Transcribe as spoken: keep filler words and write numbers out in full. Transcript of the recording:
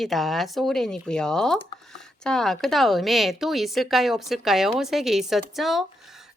소울앤이고요. 자, 그 다음에 또 있을까요? 없을까요? 세 개 있었죠?